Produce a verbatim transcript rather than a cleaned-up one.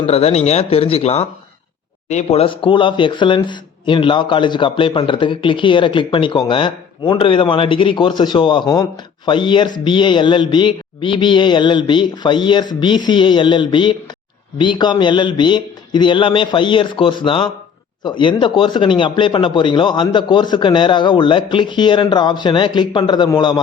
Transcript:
நீங்கள் தெரிஞ்சுக்கலாம். இதே போல் School of Excellence in Law காலேஜுக்கு அப்ளை பண்ணுறதுக்கு கிளிக் ஹியரை கிளிக் பண்ணிக்கோங்க. மூன்று விதமான degree course show ஆகும். Five years B A L L B, B B A L L B, five years B C A L L B, BCom L L B. இது எல்லாமே five years course தான். So எந்த கோர்ஸுக்கு நீங்கள் apply பண்ண போகிறீங்களோ அந்த கோர்ஸுக்கு நேராக உள்ள கிளிக் ஹியர்ன்ற ஆப்ஷனை கிளிக் பண்ணுறது மூலமாக.